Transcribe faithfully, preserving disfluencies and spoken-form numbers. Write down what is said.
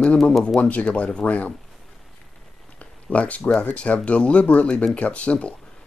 Minimum of one gigabyte of RAM. Lax graphics have deliberately been kept simple.